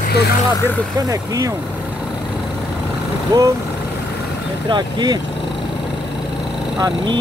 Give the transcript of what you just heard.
Estou na ladeira do Canequinho. E vou entrar aqui a minha.